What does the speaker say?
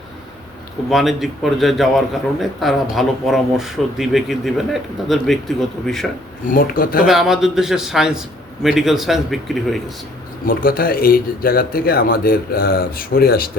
তো বাণিজ্যিক পর্যায়ে যাওয়ার কারণে তারা ভালো পরামর্শ দিবে কি দিবে না, এটা তাদের ব্যক্তিগত বিষয়। মোট কথা, তবে আমাদের দেশে science, medical science বিক্রি হয়ে গেছে। মোট কথা এই জায়গা থেকে আমাদের সরে আসতে।